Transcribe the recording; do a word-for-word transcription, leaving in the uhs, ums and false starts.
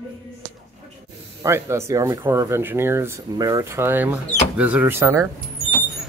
All right, that's the Army Corps of Engineers Maritime Visitor Center.